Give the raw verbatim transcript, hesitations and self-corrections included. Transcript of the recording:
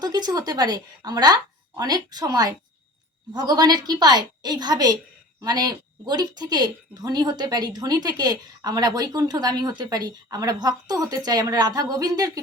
কিছু হতে পারে। আমরা অনেক সময় ভগবানের কৃপায় এইভাবে মানে গরিব থেকে ধনী হতে পারি, ধনী থেকে আমরা বৈকুণ্ঠগামী হতে পারি। আমরা ভক্ত হতে চাই, আমরা রাধা গোবিন্দের।